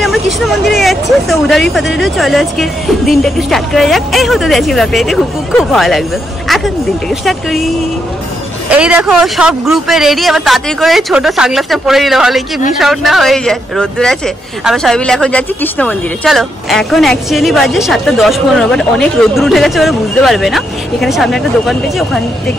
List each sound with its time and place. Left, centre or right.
0.7 s speech: centre
8.6 s speech: centre